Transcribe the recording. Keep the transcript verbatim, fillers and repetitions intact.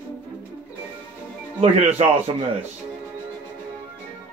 Look at this awesomeness.